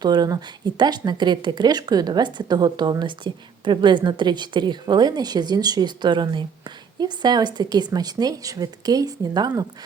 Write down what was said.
Сторону і теж накрити кришкою, довести до готовності, приблизно 3-4 хвилини ще з іншої сторони. І все, ось такий смачний, швидкий сніданок.